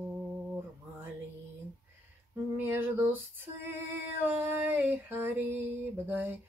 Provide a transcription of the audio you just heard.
Турмалин. Между Сциллой и Харибдой.